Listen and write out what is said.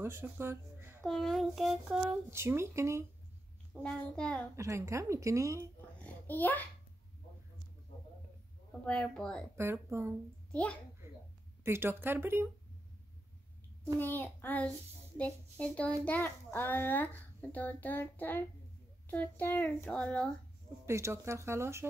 شکر. چی می‌کنی؟ رنگه. رنگه می‌کنی؟ Yeah. Purple. Purple. Yeah. پیش دکتر بریم؟ نه، از دکتر آلا دکتر دکتر آلا. پیش دکتر خلاص شد.